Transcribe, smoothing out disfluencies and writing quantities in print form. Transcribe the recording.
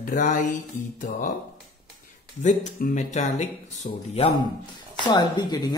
Dry ether with metallic sodium. So I'll be getting